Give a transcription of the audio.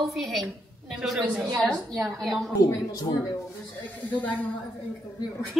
Over je heen. Neem zo Ja, en dan ook niet meer helemaal door wil. Dus ik wil daar nog wel even één keer opnieuw.